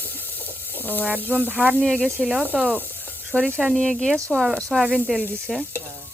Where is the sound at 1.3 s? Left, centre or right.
Right.